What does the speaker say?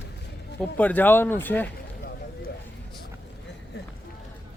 ઉપર જવાનું છે.